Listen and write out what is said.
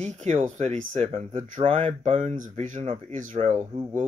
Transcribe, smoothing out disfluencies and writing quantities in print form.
Ezekiel 37, the dry bones vision of Israel who will